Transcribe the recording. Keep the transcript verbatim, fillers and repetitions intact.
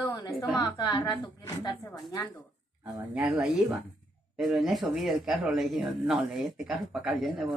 En el estómago cada rato quiere estarse bañando. A bañarla iba. Pero en eso vi el carro, le dije, no, le este carro para acá viene.